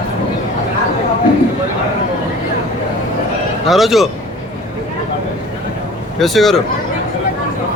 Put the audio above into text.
నారాజు SV గారు.